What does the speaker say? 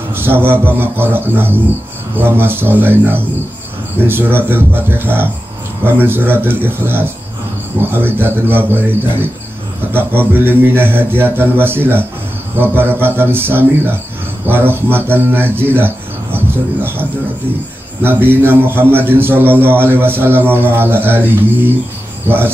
Sawaba ma qara'nahu wa ma shalainahu min suratil Fatihah wa min suratil Ikhlas mu'awidatan wa ghairi dzalik. Ataqabbil minna hadiyatan wasilah wa barakatan samilah wa rahmatan najilah. Absul ila hadrati Nabiyina Muhammadin sallallahu alaihi wasallam wa ala alihi wa.